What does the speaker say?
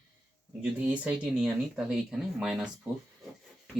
যদি এই সাইডে নিয়ে আনি, তাহলে এখানে -4।